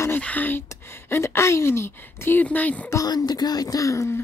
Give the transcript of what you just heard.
Height and irony to unite bond the Grow Down.